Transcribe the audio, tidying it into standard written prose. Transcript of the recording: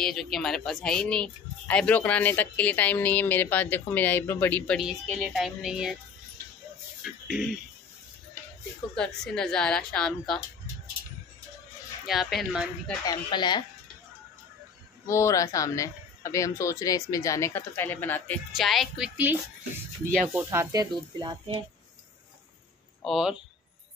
जो कि हमारे पास है ही नहीं। आईब्रो कराने तक के लिए टाइम नहीं है मेरे पास। देखो मेरी आईब्रो बड़ी पड़ी है, इसके लिए टाइम नहीं है। देखो घर से नज़ारा शाम का। यहाँ पे हनुमान जी का टेम्पल है, वो रहा सामने। अभी हम सोच रहे हैं इसमें जाने का, तो पहले बनाते हैं चाय क्विकली। दिया को उठाते हैं, दूध पिलाते हैं और।